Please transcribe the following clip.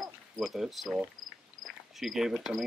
with it, so she gave it to me.